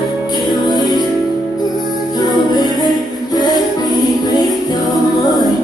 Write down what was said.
Can't wait. Oh, baby, let me make your mind.